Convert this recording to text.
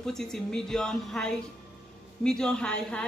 Put it in medium high, medium high, high.